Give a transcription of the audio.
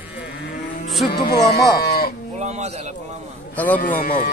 Südlü bulama. Bulamadı hələ, bulama. Hələ bulamadır.